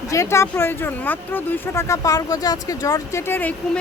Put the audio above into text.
যেটা প্রয়োজন মাত্র 200 টাকা পার গজে আজকে জর্জেটের এই কুমে।